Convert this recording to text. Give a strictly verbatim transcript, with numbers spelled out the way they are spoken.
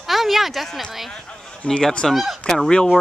Um, yeah, definitely. And you got some kind of real world.